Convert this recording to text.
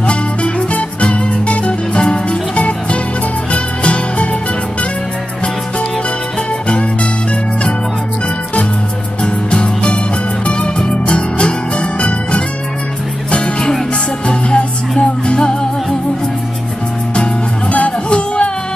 I can't accept the past, no, no. No matter who I